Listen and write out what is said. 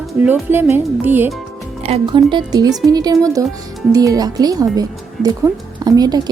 লো ফ্লেমে দিয়ে 1 ঘন্টা 30 মিনিটের মতো দিয়ে রাখলেই হবে। দেখুন, আমি এটাকে